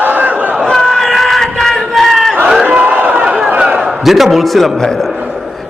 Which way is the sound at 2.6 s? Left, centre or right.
Right.